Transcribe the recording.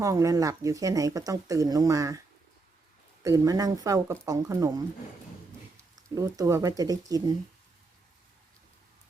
ห้องแล้วหลับอยู่แค่ไหนก็ต้องตื่นลงมา ตื่นมานั่งเฝ้ากระป๋องขนม รู้ตัวว่าจะได้กิน